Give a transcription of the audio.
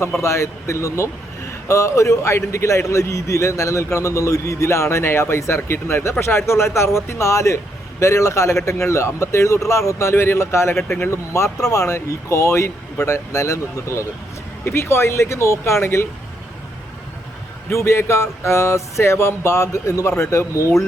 സമ്പ്രദായത്തിൽ നിന്നും ഒരു ഐഡന്റിക്കൽ ആയിട്ടുള്ള രീതിയിൽ നിലനിൽക്കണമെന്നുള്ള ഒരു രീതിയിലാണ് നയാ പൈസ ഇറക്കിയിട്ടുണ്ടായിരുന്നത്. പക്ഷേ 1964 വരെയുള്ള കാലഘട്ടങ്ങളിൽ, 57 തൊട്ടുള്ള 64 വരെയുള്ള കാലഘട്ടങ്ങളിൽ മാത്രമാണ് ഈ കോയിൻ ഇവിടെ നിലനിന്നിട്ടുള്ളത്. ഇപ്പം ഈ കോയിനിലേക്ക് നോക്കുകയാണെങ്കിൽ രൂപയേക്കാ സേവാം ബാഗ് എന്ന് പറഞ്ഞിട്ട് മുകളിൽ.